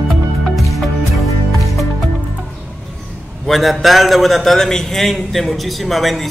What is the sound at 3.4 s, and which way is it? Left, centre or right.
A man's voice, centre.